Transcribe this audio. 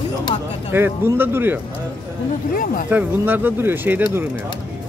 Duruyor mu hakikaten? Evet, bunda duruyor. Bunda duruyor mu? Tabii bunlarda duruyor, şeyde durmuyor.